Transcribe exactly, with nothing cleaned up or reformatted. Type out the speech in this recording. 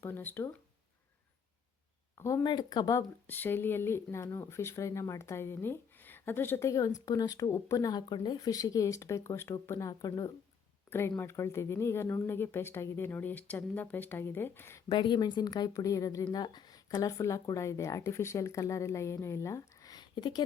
ಸ್ಪೂನಷ್ಟು. Home made ಕಬಾಬ್ ಶೈಲಿಯಲ್ಲಿ ನಾನು ಫಿಶ್ ಫ್ರೈನ ಮಾಡ್ತಾಯಿದ್ದೀನಿ. ಅದ್ರ ಜೊತೆಗೆ ಒಂದು ಸ್ಪೂನಷ್ಟು ಉಪ್ಪನ್ನು ಹಾಕ್ಕೊಂಡೆ. ಫಿಶ್ಶಿಗೆ ಎಷ್ಟು ಬೇಕು ಅಷ್ಟು ಉಪ್ಪನ್ನು ಹಾಕ್ಕೊಂಡು ಗ್ರೈಂಡ್ ಮಾಡ್ಕೊಳ್ತಿದ್ದೀನಿ. ಈಗ ನುಣ್ಣಗೆ ಪೇಸ್ಟ್ ಆಗಿದೆ ನೋಡಿ, ಎಷ್ಟು ಚೆಂದ ಪೇಸ್ಟ್ ಆಗಿದೆ. ಬ್ಯಾಡಗಿ ಮೆಣಸಿನ್ಕಾಯಿ ಪುಡಿ ಇರೋದ್ರಿಂದ ಕಲರ್ಫುಲ್ಲಾಗಿ ಕೂಡ ಇದೆ. ಆರ್ಟಿಫಿಷಿಯಲ್ ಕಲರ್ ಎಲ್ಲ ಏನೂ ಇಲ್ಲ ಇದಕ್ಕೆ.